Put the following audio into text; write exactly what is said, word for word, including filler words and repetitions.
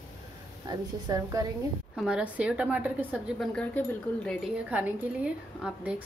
अब इसे सर्व करेंगे। हमारा सेव टमाटर की सब्जी बनकर के बिल्कुल रेडी है खाने के लिए। आप देख।